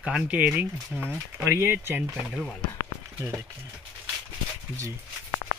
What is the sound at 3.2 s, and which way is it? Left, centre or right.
Speech, right.